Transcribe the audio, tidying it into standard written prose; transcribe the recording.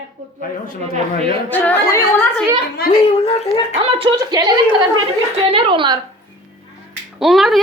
Hayır, şuna torna göre. Onlar da ye. Ama çocuk gelene kadar benim bir döner onlar. Onlar da.